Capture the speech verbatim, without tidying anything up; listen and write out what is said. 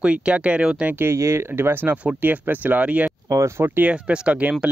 कोई क्या कह रहे होते हैं कि ये डिवाइस ना forty F P S चला रही है और forty F P S का गेम प्ले।